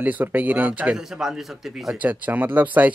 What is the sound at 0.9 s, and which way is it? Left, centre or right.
Speech, centre.